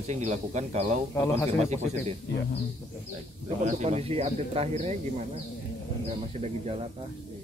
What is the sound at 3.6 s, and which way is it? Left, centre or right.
Speech, right.